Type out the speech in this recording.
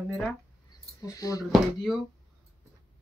मेरा, उसको ऑर्डर दे दियो।